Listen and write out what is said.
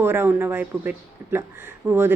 కూర ఉన్న వైపు ఇట్లా.